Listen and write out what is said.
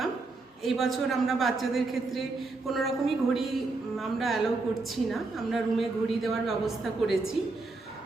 এই বছর আমরা বাচ্চাদের ক্ষেত্রে কোনো রকমই ঘড়ি আমরা অ্যালাউ করছি না, আমরা রুমে ঘড়ি দেওয়ার ব্যবস্থা করেছি।